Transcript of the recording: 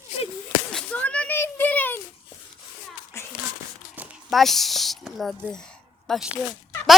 Sonunu indirin. Başladı. Başlıyor.